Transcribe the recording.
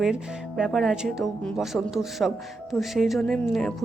ব্যাপার আছে, তো বসন্ত উৎসব, তো সেই জন্যে।